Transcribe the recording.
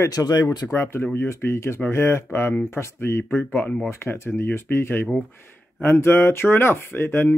Which I was able to grab the little USB gizmo here, press the boot button whilst connecting the USB cable, and true enough, it then